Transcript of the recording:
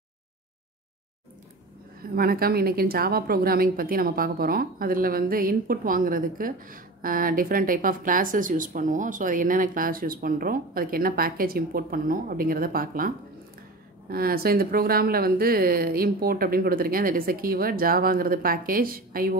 வணக்கம். இன்றைக்கி Java programming பற்றி நம்ம பார்க்க போகிறோம். அதில் வந்து இன்புட் வாங்குறதுக்கு different type of classes use பண்ணுவோம். ஸோ அது என்னென்ன கிளாஸ் யூஸ் பண்ணுறோம், அதுக்கு என்ன பேக்கேஜ் இம்போர்ட் பண்ணணும் அப்படிங்கிறத பார்க்கலாம். ஸோ இந்த ப்ரோக்ராமில் வந்து இம்போர்ட் அப்படின்னு கொடுத்துருக்கேன். That is a keyword. ஜாவாங்கிறது package, IO.